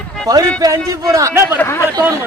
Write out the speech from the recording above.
பருப்பு அஞ்சு போடா. என்ன பருப்பு?